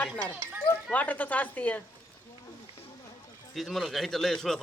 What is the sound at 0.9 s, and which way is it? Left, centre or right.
Speech, left.